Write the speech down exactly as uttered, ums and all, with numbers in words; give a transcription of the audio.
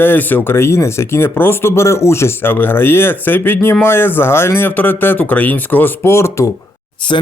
Українець, який не просто бере участь, а виграє, це піднімає загальний авторитет українського спорту. Це